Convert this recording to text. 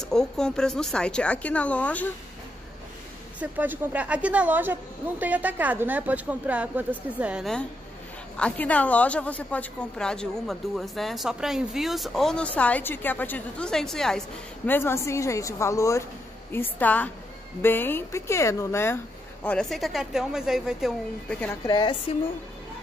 Ou compras no site. Aqui na loja, você pode comprar. Aqui na loja não tem atacado, né? Pode comprar quantas quiser, né? Aqui na loja você pode comprar de uma, duas, né? Só para envios ou no site, que é a partir de R$ 200. Mesmo assim, gente, o valor está bem pequeno, né? Olha, aceita cartão, mas aí vai ter um pequeno acréscimo.